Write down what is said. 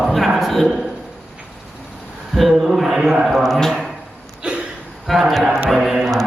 ถึงอ่านหนังสือ เธอรู้ไหมว่าตอนนี้ พระอาจารย์ไปในมา